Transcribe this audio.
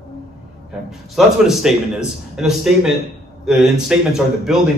Okay, so that's what a statement is. And statements are the building